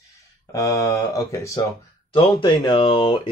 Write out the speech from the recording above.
Okay, so Don't They Know